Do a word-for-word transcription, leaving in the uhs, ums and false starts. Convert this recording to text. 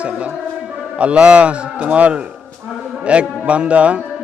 আল্লাহ আল্লাহ তোমার এক বান্দা।